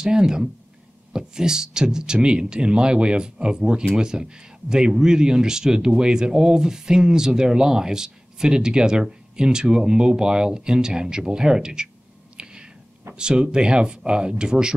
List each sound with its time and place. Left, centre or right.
0.0 s speech: centre
12.4 s a sound: centre
13.1 s speech: centre